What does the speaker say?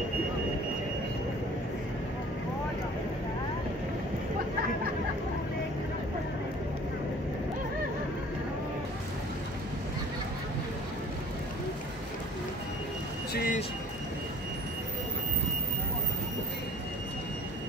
Cheese.